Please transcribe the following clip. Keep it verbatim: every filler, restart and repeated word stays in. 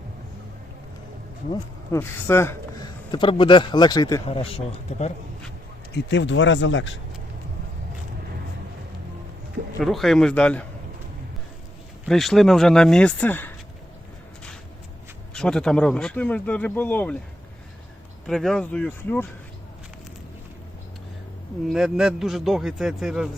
Ну, все. Тепер буде легше йти. Хорошо. Тепер йти в два рази легше. Рухаємось далі. Прийшли ми вже на місце. Що ти там робиш? Готуємось до риболовлі. Прив'язую флюр. Не, не дуже довгий цей, цей раз.